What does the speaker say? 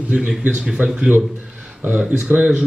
Древний кельтский фольклор. Из края.